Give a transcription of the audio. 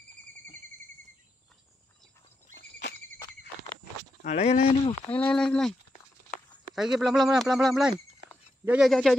Ha, layan, layan dulu. Layan, layan, layan, layan. Lagi pelan, pelan, pelan, pelan, pelan, pelan. Jap, jap, jap, jap.